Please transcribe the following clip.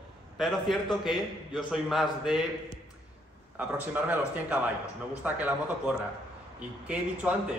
Pero cierto que yo soy más de aproximarme a los 100 caballos, me gusta que la moto corra. ¿Y qué he dicho antes?